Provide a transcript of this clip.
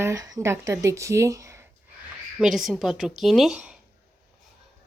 Doctor দেখিয়ে মেডিসিনপত্র কিনে।